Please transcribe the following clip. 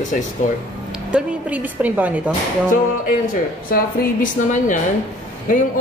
Sa store. Tol, may freebies pa rin ba nito? So, ayun sir, sa freebies naman yan, ngayong